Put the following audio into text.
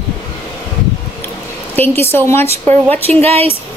Thank you so much for watching, guys.